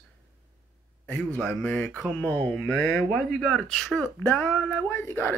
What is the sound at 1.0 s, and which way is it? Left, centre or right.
A man's voice, centre.